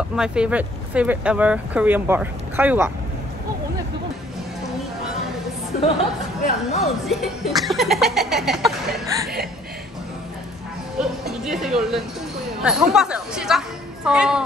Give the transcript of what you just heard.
My favorite, favorite ever Korean bar, 카유가. 오늘 그거 왜 안 나오지? 이지의 세계 얼른 홍보해요. 네, 홍보하세요. 시작. 저.